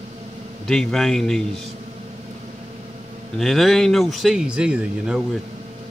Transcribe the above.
Devein these. And there ain't no seeds either, you know.